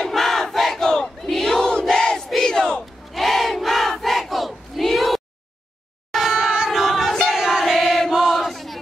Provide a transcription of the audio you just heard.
Mafeco, ni un despido. En Mafeco, ni un... No nos quedaremos.